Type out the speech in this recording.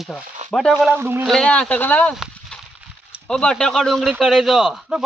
બટાકો લાવ, ડુંગળી. લે આ સગલા, ઓ બટાકો ડુંગળી કરે જો.